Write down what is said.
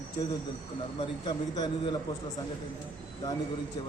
చేతులు దులుపుకున్నారు. మరి ఇంకా మిగతా 8,000 పోస్టుల సంగతి ఏంటి? దాని గురించి.